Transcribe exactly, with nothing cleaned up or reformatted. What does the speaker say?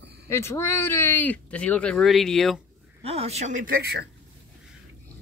It's Rudy! Does he look like Rudy to you? Oh, show me a picture.